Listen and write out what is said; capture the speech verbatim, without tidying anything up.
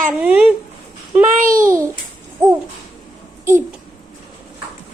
น ไม่ อุบอิบ